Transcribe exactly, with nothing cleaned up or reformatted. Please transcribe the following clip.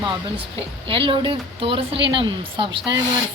ಬಾಬಲ್ spray ಎಲ್ಲಿ ನೋಡಿ ತೋರಿಸ್ರಿ ನಮ್ಮ ಸಬ್ಸ್ಕ್ರೈಬರ್ಸ್.